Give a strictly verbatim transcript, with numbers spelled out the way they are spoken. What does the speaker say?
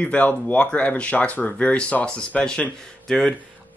Valve Walker Evans shocks for a very soft suspension. Dude,